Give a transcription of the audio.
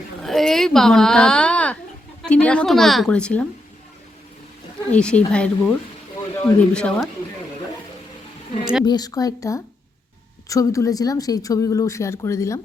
এই বাবা, ঘন্টা 3-এর মতো গল্প করেছিলাম। এই সেই ভাইয়ের বউর বেবি শাওয়ার। বেশ কয়েকটা ছবি তুলেছিলাম, সেই ছবিগুলোও শেয়ার করে দিলাম।